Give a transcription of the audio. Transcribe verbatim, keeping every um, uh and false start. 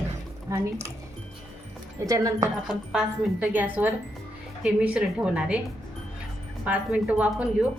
आणि याच्यानंतर आपण पाच मिनटं गॅसवर हे मिश्रण ठेवणार आहे. पाच मिनटं वाफून घेऊ.